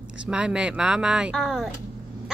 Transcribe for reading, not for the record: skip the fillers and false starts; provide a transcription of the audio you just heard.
It's my mate Marmite. Oh.